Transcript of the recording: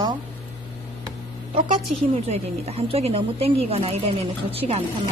똑같이 힘을 줘야 됩니다. 한쪽이 너무 당기거나 이러면 좋지가 않단.